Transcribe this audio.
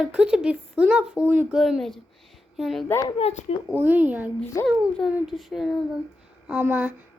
Kötü bir FNAF oyunu görmedim. Yani berbat bir oyun yani. Güzel olduğunu düşünüyorum. Ama.